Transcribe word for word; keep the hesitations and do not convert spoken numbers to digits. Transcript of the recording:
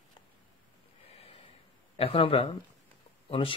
এখন আমরা অনুশীলন।